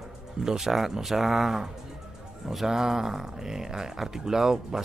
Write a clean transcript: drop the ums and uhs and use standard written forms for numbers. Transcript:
Nos ha articulado.